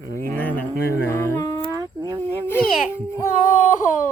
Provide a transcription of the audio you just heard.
น่ารักน่ารัก นิ่มนิ่ม นี่โอ้โห